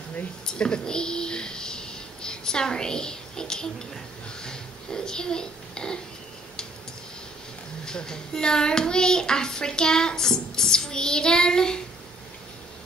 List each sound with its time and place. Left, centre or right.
0.5 s speech: centre
7.8 s a child's voice: centre